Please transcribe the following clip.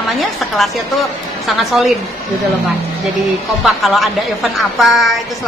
Namanya sekelasnya tuh sangat solid gitu loh Pak. Jadi kompak kalau ada event apa itu.